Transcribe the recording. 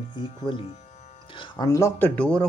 equally. Unlock the door